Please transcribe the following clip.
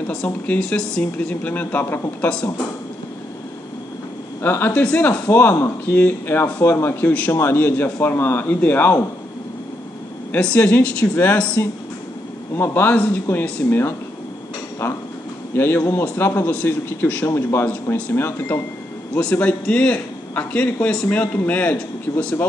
Porque isso é simples de implementar para a computação. A terceira forma, que é a forma que eu chamaria de a forma ideal, é se a gente tivesse uma base de conhecimento, tá? E aí eu vou mostrar para vocês o que que eu chamo de base de conhecimento. Então, você vai ter aquele conhecimento médico que você vai